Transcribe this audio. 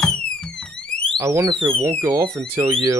I wonder if it won't go off until you...